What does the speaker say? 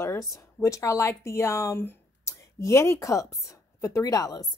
Which are like the Yeti cups for $3.